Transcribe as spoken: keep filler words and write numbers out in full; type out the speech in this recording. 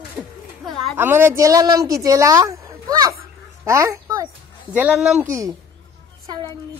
আমাদের জেলার নাম কি? জেলা? হ্যাঁ, জেলার নাম কি?